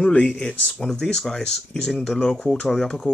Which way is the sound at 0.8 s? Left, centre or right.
Centre.